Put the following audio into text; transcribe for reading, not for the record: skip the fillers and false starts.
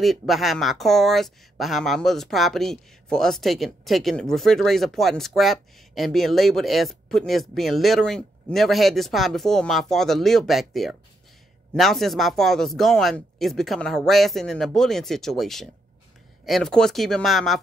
Behind my cars, behind my mother's property, for us taking refrigerators apart and scrap and being labeled as putting this, being littering. Never had this problem before. My father lived back there. Now, since my father's gone, it's becoming a harassing and a bullying situation. And of course, keep in mind, my